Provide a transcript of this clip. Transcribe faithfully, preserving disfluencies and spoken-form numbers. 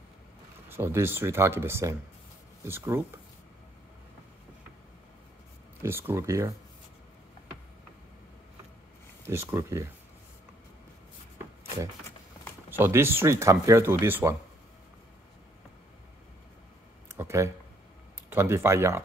So these three target the same. This group, this group here, this group here. Okay. So these three compared to this one. Okay, twenty-five yard.